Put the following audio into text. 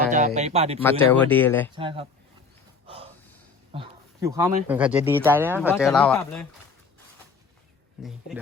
เราจะไปป่าดิบชื้น มาเจอพอดีเลย ใช่ครับ หิวข้าวไหม มันก็จะดีใจนะเขาเจอเราอ่ะ กลับเลย นี่